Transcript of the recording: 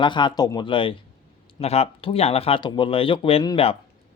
ราคาตกหมดเลย นะครับ ทุกอย่างราคาตกหมดเลย ยกเว้นแบบ